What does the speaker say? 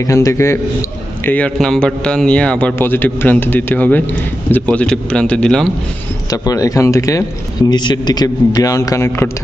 এখান থেকে এই 8 নাম্বারটা নিয়ে আবার পজিটিভ প্রান্তে দিতে হবে, যে পজিটিভ প্রান্তে দিলাম। তারপর এখান থেকে নিচের দিকে গ্রাউন্ড কানেক্ট করতে।